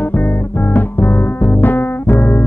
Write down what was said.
(no speech)